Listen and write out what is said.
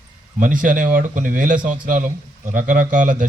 మనిషి అనేవాడు కొన్ని వేల సంవత్సరాలు రకరకాల.